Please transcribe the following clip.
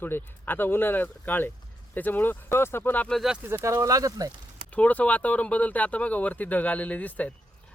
थोडे आता उन्हाळा काळ आहे, त्याच्यामुळं व्यवस्थापन आपल्याला जास्तीचं करावं लागत नाही. थोडंसं वातावरण बदलतं. आता बघा वरती ढग आलेले दिसत आहेत.